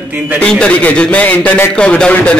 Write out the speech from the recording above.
तीन तरीके, जिसमें इंटरनेट का, विदाउट इंटरनेट।